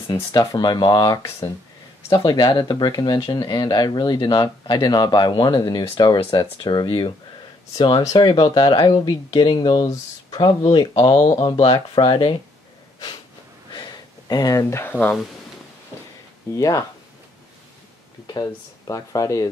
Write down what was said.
And stuff for my MOCs and stuff like that at the Brick Convention, and I did not buy one of the new Star Wars sets to review. So I'm sorry about that. I will be getting those probably all on Black Friday. And yeah, because Black Friday is